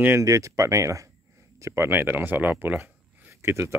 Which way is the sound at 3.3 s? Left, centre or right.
Right.